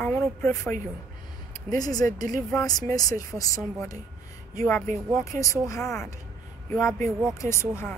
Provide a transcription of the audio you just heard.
I want to pray for you. This is a deliverance message for somebody. You have been working so hard. You have been working so hard.